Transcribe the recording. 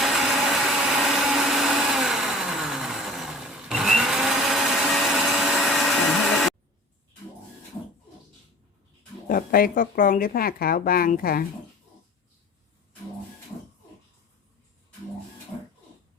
ต่อไปก็กรองด้วยผ้าขาวบางค่ะ